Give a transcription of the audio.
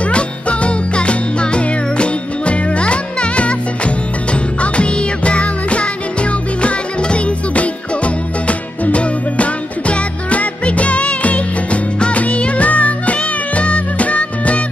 April Fool, cut my hair, or even wear a mask. I'll be your Valentine and you'll be mine and things will be cool. We'll move along together every day. I'll be your long hair lover from